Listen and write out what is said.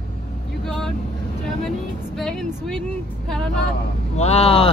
You go Germany, Spain, Sweden, Canada. Wow.